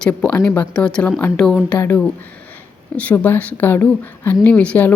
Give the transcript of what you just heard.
చెప్పు అని భక్తవత్సలం అంటూ ఉంటాడు. సుభాష్ గాడు అన్ని విషయాలు.